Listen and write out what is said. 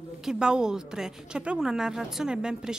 Che va oltre, c'è proprio una narrazione ben precisa.